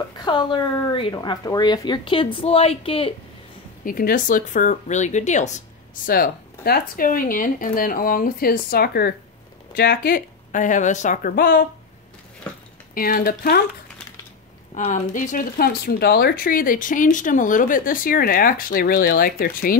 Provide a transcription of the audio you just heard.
What color, you don't have to worry if your kids like it. You can just look for really good deals. So that's going in, and then along with his soccer jacket, I have a soccer ball and a pump. These are the pumps from Dollar Tree. They changed them a little bit this year, and I actually really like their change.